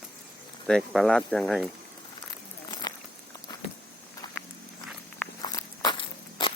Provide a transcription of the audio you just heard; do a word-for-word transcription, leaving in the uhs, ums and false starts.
แตกประหลาดยังไง